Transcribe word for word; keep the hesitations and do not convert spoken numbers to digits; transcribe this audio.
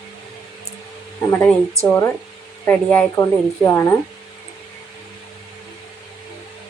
നമ്മുടെ നെയ്ച്ചോറ് റെഡിയായിക്കൊണ്ടിരിക്കുകയാണ്.